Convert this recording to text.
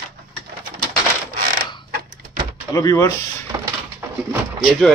Hello viewers, ये जो है।